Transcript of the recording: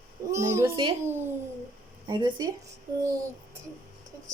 ไหนดูซิ ไหนดูซิ นี่